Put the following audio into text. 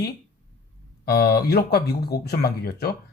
유럽과 미국이 옵션 만기일이었죠.